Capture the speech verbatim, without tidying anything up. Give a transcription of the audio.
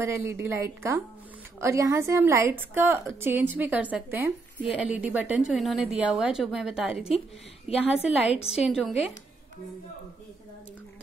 L E D light का। और यहाँ से हम लाइट्स का चेंज भी कर सकते हैं। ये L E D button जो इन्होंने दिया हुआ है, जो मैं बता रही थी, यहाँ से लाइट्स चेंज होंगे।